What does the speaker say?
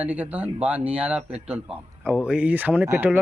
নিকেতন বা নিয়ারা petrol pump. ও, এই যে সামনে পেট্রোল।